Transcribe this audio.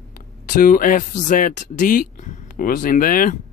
2FZD was in there.